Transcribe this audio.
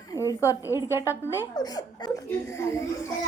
ఈడికేట వస్తుంది.